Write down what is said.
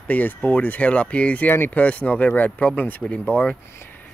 Be as bored as hell up here. He's the only person I've ever had problems with in Byron.